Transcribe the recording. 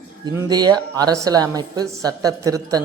இந்திய அரசியலமைப்பு சட்ட திருத்தங்கள்.